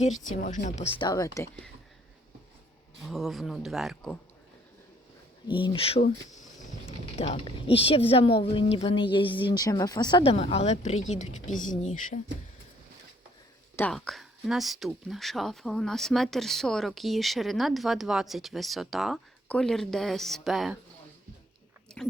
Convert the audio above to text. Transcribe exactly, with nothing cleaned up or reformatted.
Дірці можна поставити головну дверку. Іншу. Так. І ще в замовленні вони є з іншими фасадами, але приїдуть пізніше. Так, наступна шафа у нас метр сорок, її ширина, два двадцять висота, колір Д С П.